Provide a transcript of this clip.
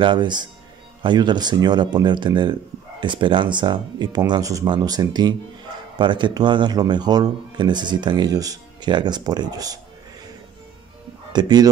Graves, ayúdalos, Señor, a poner tener esperanza y pongan sus manos en ti para que tú hagas lo mejor que necesitan ellos, que hagas por ellos. Te pido.